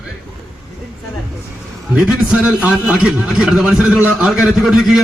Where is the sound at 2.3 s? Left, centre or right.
Centre.